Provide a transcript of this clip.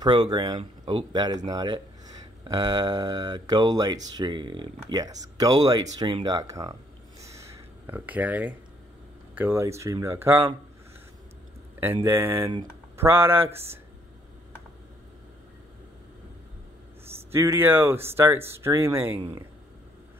Program. Oh, that is not it. Go Lightstream. Yes, golightstream.com. Okay, golightstream.com. And then products, studio, start streaming.